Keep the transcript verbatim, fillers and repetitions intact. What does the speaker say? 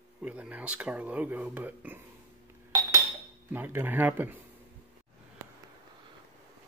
With a NASCAR logo, but not gonna happen.